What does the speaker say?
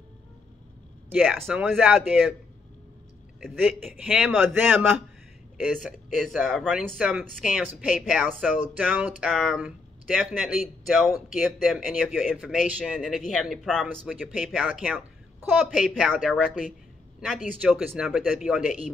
Yeah, someone's out there. Him or them is running some scams with PayPal. So don't, definitely don't give them any of your information. And if you have any problems with your PayPal account, call PayPal directly. Not these jokers' number that'll be on their email.